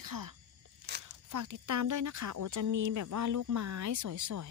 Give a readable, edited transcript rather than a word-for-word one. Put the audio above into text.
ค่ะ ฝากติดตามด้วยนะคะ โอจะมีแบบว่าลูกไม้สวยๆ